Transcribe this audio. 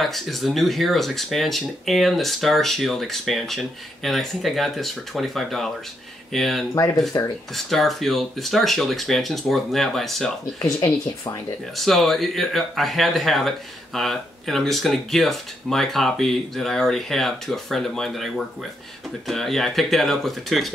Is the New Heroes expansion and the Starshield expansion, and I think I got this for $25. And might have been 30. The Starshield expansion is more than that by itself. And you can't find it. Yeah, so I had to have it, and I'm just going to gift my copy that I already have to a friend of mine that I work with. But yeah, I picked that up with the two expansions.